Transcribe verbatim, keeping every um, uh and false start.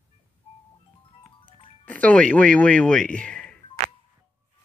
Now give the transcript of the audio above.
So wait, wait, wait, wait.